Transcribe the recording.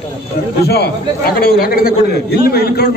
ವಿಶ್ವ ಆ ಕಡೆ ಹೋಗ್ರಿ, ಆ ಕಡೆಯಿಂದ ಕೊಡ್ರಿ. ಇಲ್ಲಿ ಇಲ್ಲಿ.